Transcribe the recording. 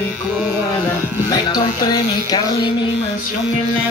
Cubana. Me compré mi carro y mi mansión en la